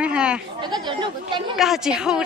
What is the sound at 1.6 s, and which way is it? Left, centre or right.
Speech, centre.